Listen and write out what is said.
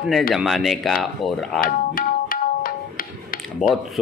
अपने ज़माने का और आज भी बहुत।